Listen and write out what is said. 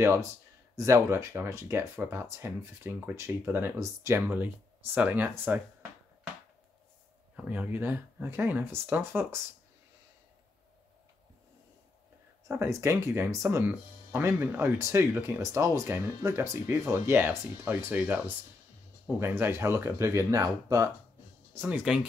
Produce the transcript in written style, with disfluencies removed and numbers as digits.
I was Zelda actually I managed to get for about 10, 15 quid cheaper than it was generally selling at, so can't really argue there. Okay, now for Star Fox. So about these GameCube games, some of them, I remember in 02 looking at the Star Wars game and it looked absolutely beautiful. And yeah, obviously 02, that was all games age. Have a look at Oblivion now, but some of these GameCube